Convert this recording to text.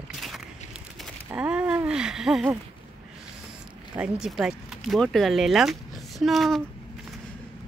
பஞ்சு போட்டுகள் எல்லாம் ஸ்னோ.